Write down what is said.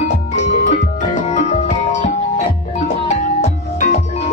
(no speech)